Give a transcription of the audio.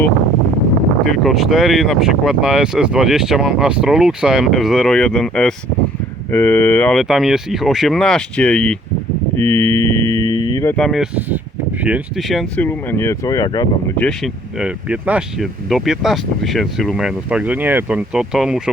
Tylko 4, na przykład na SS20 mam Astroluxa MF01S, ale tam jest ich 18 i ile tam jest? 5000 lumen? Nie, co ja gadam, 10, 15, do 15 tysięcy lumenów, także nie, to muszą